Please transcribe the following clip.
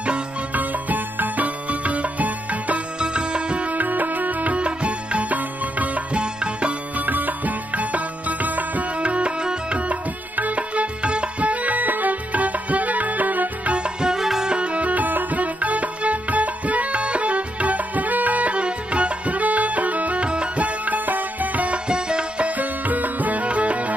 (no speech)